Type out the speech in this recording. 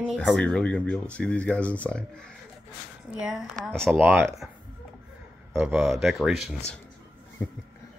Are we really going to be able to see these guys inside? Yeah. That's a lot of decorations.